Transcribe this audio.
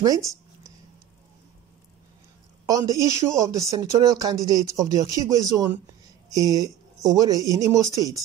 On the issue of the senatorial candidate of the Okigwe zone in Owerri in Imo State,